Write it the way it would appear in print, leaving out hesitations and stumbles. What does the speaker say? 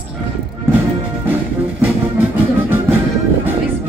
I do.